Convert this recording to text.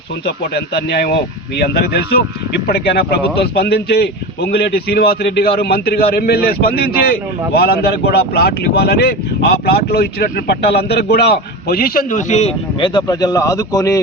సొంచపోవటం ఎంత అన్యాయమో మీ అందరికీ తెలుసు. ఇప్పటికైనా ప్రభుత్వం స్పందించి పొంగులేటి శ్రీనివాసరెడ్డి గారు, మంత్రి గారు, ఎమ్మెల్యే స్పందించి వాళ్ళందరికీ కూడా ప్లాట్లు ఇవ్వాలని, ఆ ప్లాట్లో ఇచ్చినటువంటి పట్టాలందరికీ కూడా పొజిషన్ చూసి పేద ప్రజల్లో ఆదుకొని.